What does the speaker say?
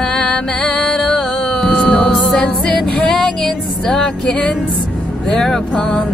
Time at all. There's no sense in hanging stockings there upon.